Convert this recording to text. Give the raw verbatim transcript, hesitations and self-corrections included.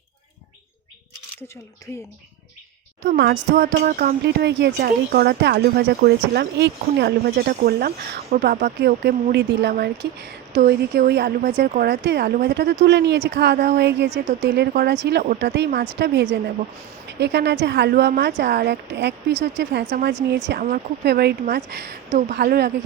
তো চলো ধুয়ে নিই। তো মাছ ধোয়া তো আমার কমপ্লিট হয়ে গিয়েছে। আর এই কড়াতে আলু ভাজা করেছিলাম, এক্ষুনি আলু ভাজাটা করলাম, ওর পাপাকে ওকে মুড়ি দিলাম আর কি। তো ওইদিকে ওই আলু ভাজার কড়াতে আলু ভাজাটা তো তুলে নিয়েছি, খাওয়া দাওয়া হয়ে গিয়েছে। তো তেলের কড়া ছিল, ওটাতেই মাছটা ভেজে নেব। এখানে আছে হালুয়া মাছ আর এক এক পিস হচ্ছে ফ্যাঁসা মাছ নিয়েছি, আমার খুব ফেভারিট মাছ, তো ভালো লাগে।